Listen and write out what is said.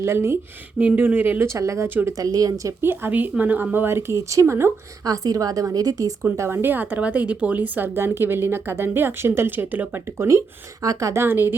పిల్లల్ని నిండు నూరేళ్ళు చల్లగా చూడు తల్లి అని చెప్పి అవి మనం అమ్మవారికి ఇచ్చి మనం ఆశీర్వాదం అనేది తీసుకుంటామండి. ఆ తర్వాత ఇది పోలీస్ వర్గానికి వెళ్ళిన కథ అండి. అక్షింతలు చేతిలో పట్టుకొని ఆ కథ అనేది.